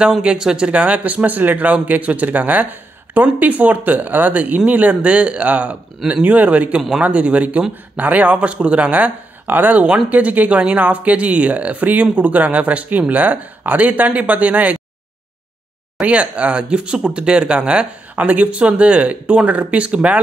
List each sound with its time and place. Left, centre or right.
0.0 s speech: centre
0.7 s speech: right
16.0 s speech: right
18.1 s speech: right